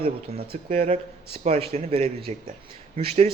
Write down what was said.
Butonuna tıklayarak siparişlerini verebilecekler. Müşteri